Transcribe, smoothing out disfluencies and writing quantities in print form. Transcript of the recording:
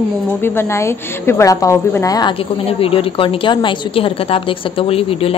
मोमो भी बनाए, फिर बड़ा पाव भी बनाया। आगे को मैंने वीडियो रिकॉर्ड नहीं किया। और माइसू की हरकत आप देख सकते हो, बोली वीडियो।